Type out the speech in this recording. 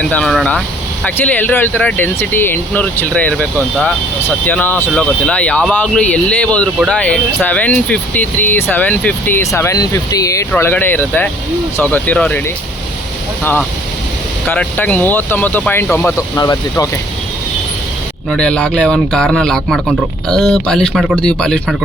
ಅಂತ ನೋಡೋಣ. ಆ್ಯಕ್ಚುಲಿ ಎಲ್ಲರೂ ಹೇಳ್ತಾರೆ ಡೆನ್ಸಿಟಿ 800 ಚಿಲ್ಲರೆ ಇರಬೇಕು ಅಂತ. ಸತ್ಯನೋ ಸುಳ್ಳೋ ಗೊತ್ತಿಲ್ಲ. ಯಾವಾಗಲೂ ಎಲ್ಲೇ ಹೋದರೂ ಕೂಡ 753, 750, 758 ಒಳಗಡೆ ಇರುತ್ತೆ. ಸೊ ಗೊತ್ತಿರೋರು ಹೇಳಿ. ಹಾಂ, ಕರೆಕ್ಟಾಗಿ 39.9, 40 ಲೀಟ್ರ್. ಓಕೆ, ನೋಡಿ, ಅಲ್ಲಾಗಲೇ ಒಂದು ಕಾರ್ನ ಲಾಕ್ ಮಾಡ್ಕೊಂಡ್ರು. ಪಾಲಿಷ್ ಮಾಡ್ಕೊಡ್ತೀವಿ, ಪಾಲಿಷ್.